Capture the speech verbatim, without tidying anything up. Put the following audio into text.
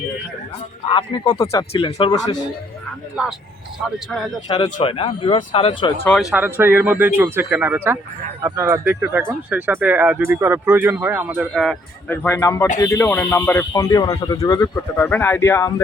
আপনি কত চাচ্ছিলেন সর্বশেষ? আমি লাস্ট সাড়ে ছয় হাজার। সাড়ে ছয় না ভিউয়ার? সাড়ে ছয়, ছয় সাড়ে ছয় এর মধ্যেই চলছে কেনা বেচা। আপনারা দেখতে থাকুন। সেই সাথে আহ, যদি কারো প্রয়োজন হয়, আমাদের আহ, এক ভাই নাম্বার দিয়ে দিলে ওনার নাম্বারে ফোন দিয়ে ওনার সাথে যোগাযোগ করতে পারবেন। আইডিয়া।